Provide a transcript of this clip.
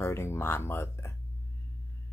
Hurting my mother.